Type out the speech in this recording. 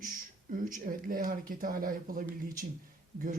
3, evet, L hareketi hala yapılabildiği için görüyor.